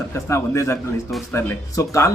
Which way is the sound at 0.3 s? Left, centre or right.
Left.